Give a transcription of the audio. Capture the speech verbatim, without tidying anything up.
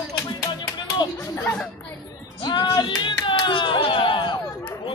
По поеданию блинов. Арина!